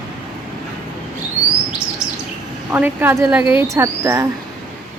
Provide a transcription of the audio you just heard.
অনেক কাজে লাগে এই ছাদটা।